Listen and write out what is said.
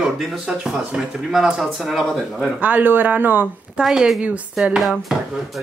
Ordine non sa fa, si mette prima la salsa nella padella, vero? Allora no, taglia i wurstel.